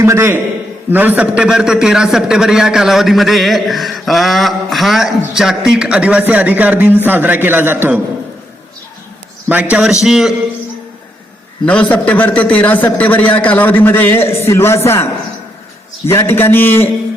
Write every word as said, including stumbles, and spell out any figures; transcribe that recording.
मध्ये नऊ सप्टेंबर ते तेरा सप्टेंबर या कालावधीमध्ये अ, हा जागतिक आदिवासी अधिकार दिन साजरा केला जातो. मागच्या वर्षी नऊ सप्टेंबर ते तेरा सप्टेंबर या कालावधीमध्ये सिल्वासा या ठिकाणी.